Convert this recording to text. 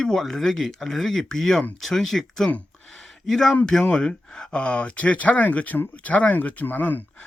피부 알레르기, 비염, 천식 등 이러한 병을 제 자랑인 것지만은.